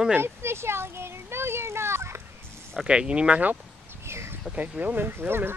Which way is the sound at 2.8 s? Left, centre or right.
Centre.